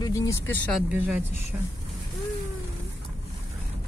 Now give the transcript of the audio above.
Люди не спешат бежать еще.